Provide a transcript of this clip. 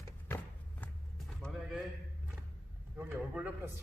만약에 여기 얼굴 옆에서.